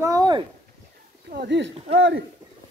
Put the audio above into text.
Oi. Adi, ari.